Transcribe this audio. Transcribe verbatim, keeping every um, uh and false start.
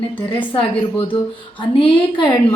ತೆರೆಸ ಆಗಿರ್ಬೋದು, ಅನೇಕ ಹೆಣ್ಮಕ್ಳು.